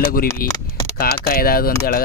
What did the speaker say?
குருவி, காக்கா ஏதாவது வந்து அழகாக.